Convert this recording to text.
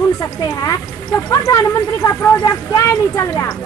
सुन सकते हैं, तो प्रधानमंत्री का प्रोजेक्ट क्या है नहीं चल रहा?